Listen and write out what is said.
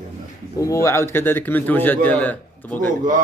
وعاود كذلك منتوجات ديال طبوقه.